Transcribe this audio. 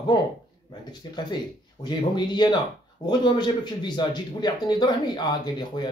Bon، ما عندكش ثقة فيه وجايبهم لي أنا، وغدوه ما جابكش الفيزا تجي تقول لي اعطيني دراهمي. قال لي خويا.